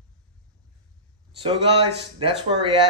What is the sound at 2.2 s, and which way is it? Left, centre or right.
Speech, centre.